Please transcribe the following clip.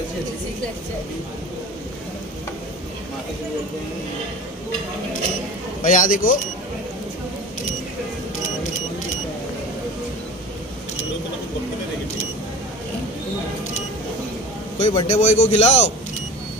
भाई यहाँ देखो। कोई बर्थडे बॉय को खिलाओ।